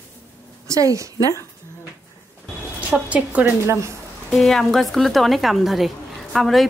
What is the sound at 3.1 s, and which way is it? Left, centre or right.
Speech, centre.